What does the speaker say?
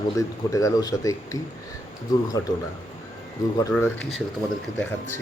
মধ্যে ঘটে গেল ওর সাথে একটি দুর্ঘটনা। দুর্ঘটনাটা কী সেটা তোমাদেরকে দেখাচ্ছি।